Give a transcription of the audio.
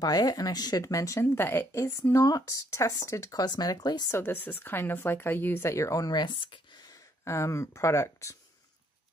Buy it, and I should mention that it is not tested cosmetically, so this is kind of like a use at your own risk product.